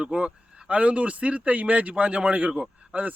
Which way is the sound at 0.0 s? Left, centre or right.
Centre.